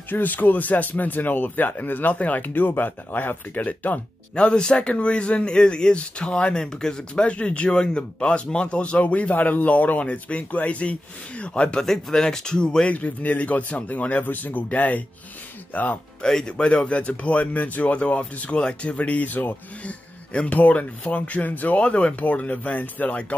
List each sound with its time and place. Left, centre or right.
0.1 s speech: left
4.4 s speech: centre
11.8 s speech: centre
12.9 s speech: left
16.2 s speech: centre; by 23.2 s left